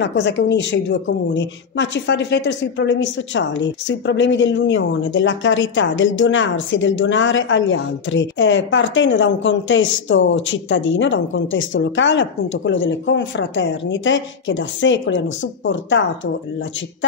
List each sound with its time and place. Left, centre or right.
0.0 s a woman's voice: left